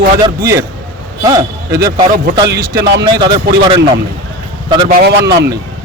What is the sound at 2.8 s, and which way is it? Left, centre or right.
Speech, right.